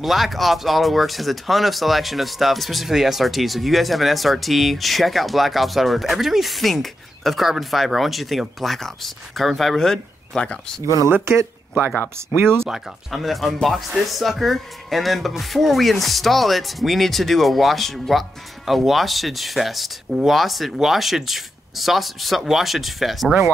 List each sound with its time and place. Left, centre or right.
0.0 s speech: centre
11.1 s speech: right
12.6 s speech: centre